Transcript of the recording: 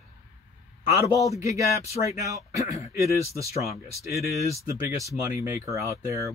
Out of all the gig apps right now, it is the strongest. It is the biggest money maker out there.